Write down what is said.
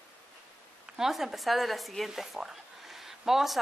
Vamos a empezar de la siguiente forma. Vamos